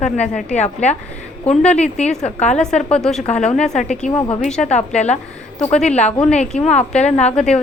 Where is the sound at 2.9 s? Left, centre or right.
Centre.